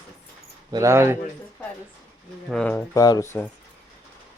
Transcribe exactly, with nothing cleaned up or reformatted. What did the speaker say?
राहू दे. हा, पारूस.